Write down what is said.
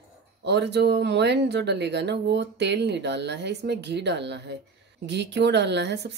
और जो मोयन जो डलेगा ना वो तेल नहीं डालना है, इसमें घी डालना है। घी क्यों डालना है? सबसे